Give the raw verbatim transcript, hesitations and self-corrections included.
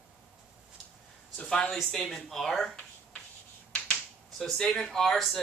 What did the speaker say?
So finally, statement R. So statement R says